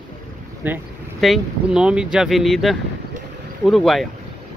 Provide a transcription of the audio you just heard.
né, tem o nome de Avenida Uruguaia.